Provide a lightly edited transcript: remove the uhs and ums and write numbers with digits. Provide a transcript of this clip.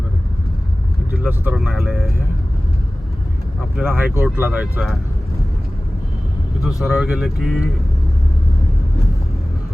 जिल्हा सत्र न्यायालय आहे. आपल्याला हायकोर्टला जायचं आहे. तिथून सरळ गेले की.